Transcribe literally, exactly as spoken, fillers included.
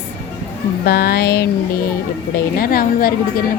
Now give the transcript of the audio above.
Bye అండి. ఎప్పుడైనా రాముల వారి గుడికి వెళ్ళినప్పుడు.